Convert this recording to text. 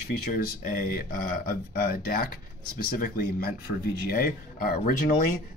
Features a DAC specifically meant for VGA. Originally,